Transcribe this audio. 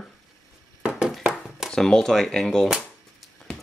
Some multi-angle.